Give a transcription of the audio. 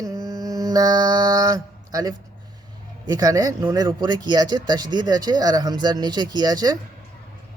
না, আলিফ এখানে নুনের উপরে কি আছে? তাসদিদ আছে, আর হামজার নিচে কি আছে?